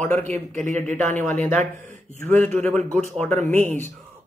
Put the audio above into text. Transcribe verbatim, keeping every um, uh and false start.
Order के कह लीजिए डेटा आने वाले हैं that U S durable goods order may ease.